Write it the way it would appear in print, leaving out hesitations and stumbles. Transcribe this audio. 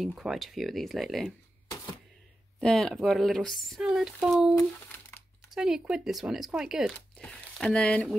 Seen quite a few of these lately. Then I've got a little salad bowl. It's only a quid, this one. It's quite good. And then we